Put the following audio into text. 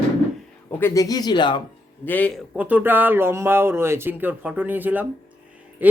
ওকে দেখিয়েছিলাম যে কতটা লম্বাও রয়েছে, ওর ফটো নিয়েছিলাম।